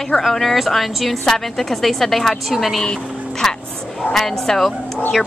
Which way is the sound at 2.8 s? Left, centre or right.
Centre.